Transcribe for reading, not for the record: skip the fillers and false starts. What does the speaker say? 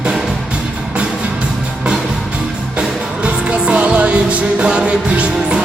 Розказала іншій бабі, пішли.